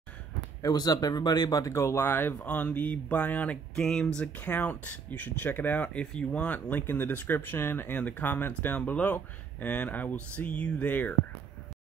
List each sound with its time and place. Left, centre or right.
0.6 s speech: left
3.7 s speech: centre
4.2 s speech: left